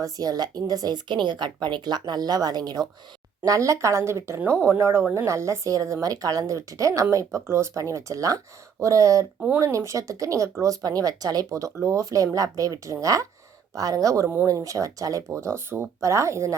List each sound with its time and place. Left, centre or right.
0.0 s speech: right
3.4 s a woman's voice: right